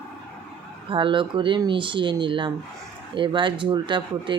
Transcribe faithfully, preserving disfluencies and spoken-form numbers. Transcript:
ভালো করে মিশিয়ে নিলাম। এবার ঝোলটা ফুটে।